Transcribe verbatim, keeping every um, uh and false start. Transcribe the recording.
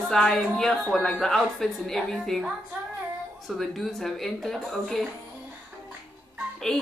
I am here for like the outfits and everything. So the dudes have entered. Okay. Hey.